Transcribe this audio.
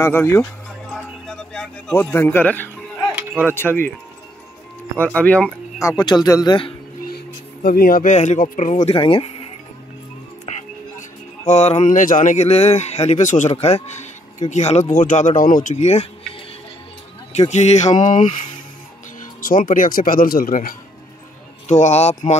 यहाँ का व्यू बहुत भयंकर है और अच्छा भी है। और अभी हम आपको चलते चलते अभी यहाँ पे हेलीकॉप्टर वो दिखाएंगे। और हमने जाने के लिए हेली पे सोच रखा है क्योंकि हालत बहुत ज़्यादा डाउन हो चुकी है, क्योंकि हम सोनप्रयाग से पैदल चल रहे हैं। तो आप मान।